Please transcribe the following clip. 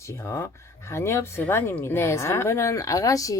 한엽 서반입니다. 네, 3번은 아가씨.